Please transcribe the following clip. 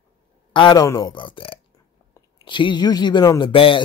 I don't know about that. She's usually been on the bad